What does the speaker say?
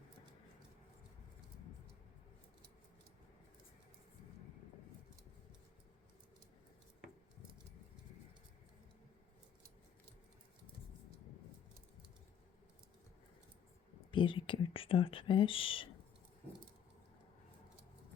1, 2, 3, 4, 5.